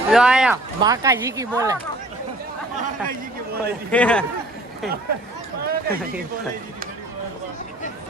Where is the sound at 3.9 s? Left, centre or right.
Centre.